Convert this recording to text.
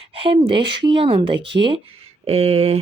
Hem de şu yanındaki.